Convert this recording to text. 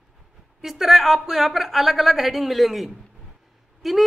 इस तरह आपको यहाँ पर अलग अलग हेडिंग मिलेंगी। इन्हीं।